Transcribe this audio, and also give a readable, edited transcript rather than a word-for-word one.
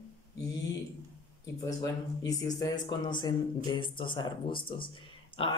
Y pues bueno, y si ustedes conocen de estos arbustos.